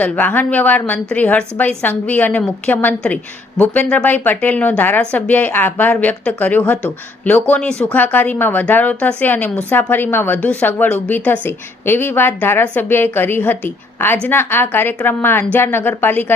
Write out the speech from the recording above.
વાહન વ્યવહાર મંત્રી હર્ષભાઈ સંઘવી અને મુખ્યમંત્રી ભૂપેન્દ્રભાઈ પટેલનો ધારાસભ્યએ આભાર વ્યક્ત કર્યો હતો. લોકોની સુખાકારીમાં વધારો થશે અને મુસાફરીમાં વધુ સગવડ ઊભી થશે એવી વાત ધારાસભ્યએ કરી હતી. આજના આ કાર્યક્રમમાં અંજાર નગરપાલિકા.